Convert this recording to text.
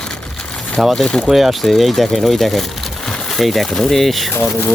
আমাদের পুকুরে আসছে, এই দেখেন, ওই দেখেন, এই দেখেন, ওরে সর্ব।